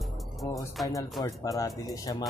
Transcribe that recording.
O spinal cord para dili siya.